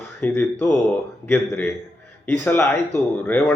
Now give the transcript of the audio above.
ಇದಿತ್ತು, ಗೆದ್ರಿ. ಈ ಸಲ ಆಯಿತು. ರೇವಣ್ಣ.